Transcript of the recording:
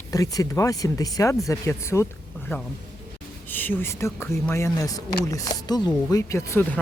32,70 за 500 грам. Ще ось такий майонез Оліс столовий, 500 грам.